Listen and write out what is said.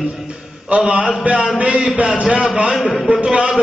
آواز پئی آندی، پیسیاں ونڈ، اتوں آ۔